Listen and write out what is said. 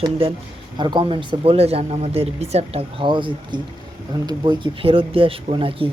দেন আর কমেন্টসে বলে যান আমাদের বিচারটা হওয়া উচিত কি। এখন কি বই কি ফেরত দিয়ে আসবো নাকি?